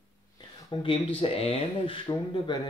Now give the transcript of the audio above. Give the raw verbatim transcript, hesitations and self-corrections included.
Und geben diese eine Stunde bei den